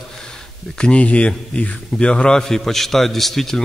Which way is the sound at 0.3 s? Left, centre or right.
Centre.